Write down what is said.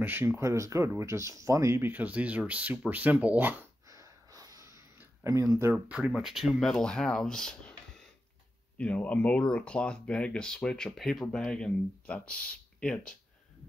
Machine quite as good, which is funny because these are super simple. I mean, they're pretty much two metal halves. You know, a motor, a cloth bag, a switch, a paper bag, and that's it.